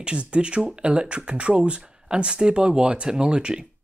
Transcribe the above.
Features digital electric controls and steer-by-wire technology.